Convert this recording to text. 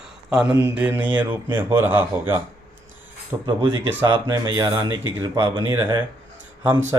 आनंदनीय रूप में हो रहा होगा। तो प्रभु जी के साथ में मैया रानी की कृपा बनी रहे। हम।